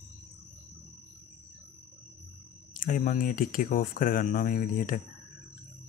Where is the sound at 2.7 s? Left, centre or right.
Left.